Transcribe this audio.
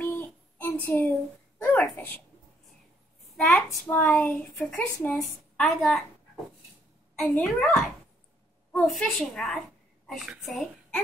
Me into lure fishing. That's why for Christmas I got a new rod. Well, fishing rod, I should say. And